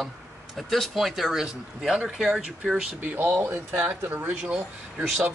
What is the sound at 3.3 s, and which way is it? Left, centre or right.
Speech, right.